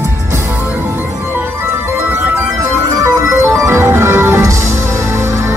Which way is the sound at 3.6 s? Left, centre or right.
Right.